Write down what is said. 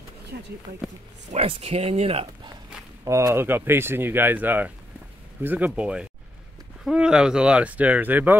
West Canyon up. Oh, look how patient you guys are. Who's a good boy? Whew, that was a lot of stairs, eh, Bo?